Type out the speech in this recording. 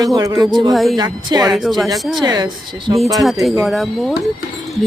হোক তবু ভাই পরেরও বাসা, নিজ হাতে গড়া মোর।